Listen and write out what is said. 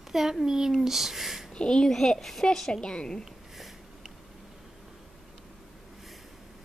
That means you hit fish again.